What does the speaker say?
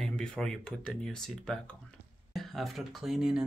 before you put the new seat back on. After cleaning.